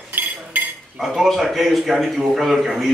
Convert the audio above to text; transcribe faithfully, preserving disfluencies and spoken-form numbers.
A todos aquellos que han equivocado el camino.